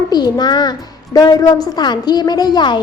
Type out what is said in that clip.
ปีหน้า โดยรวมสถานที่ไม่ได้ใหญ่